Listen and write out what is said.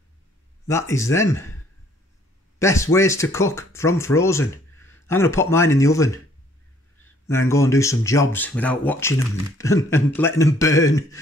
That is them. Best ways to cook from frozen. I'm going to pop mine in the oven and then go and do some jobs without watching them and letting them burn.